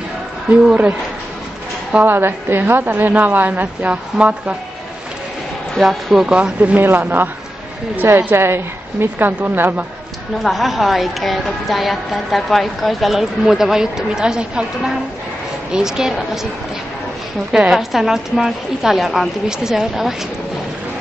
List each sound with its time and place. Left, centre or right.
0.5 s a woman's voice: right
2.0 s a woman's voice: right
5.8 s a woman's voice: centre
6.2 s a woman's voice: centre
6.8 s a woman's voice: right
10.4 s a woman's voice: centre
15.7 s a woman's voice: centre
17.5 s a woman's voice: centre